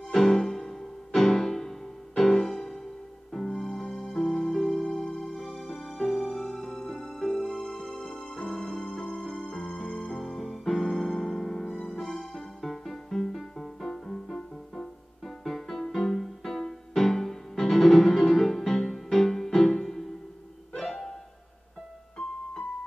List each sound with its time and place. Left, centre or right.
0.1 s music: centre
3.6 s music: centre
4.1 s music: centre
4.8 s music: left
5.6 s music: centre
8.5 s music: centre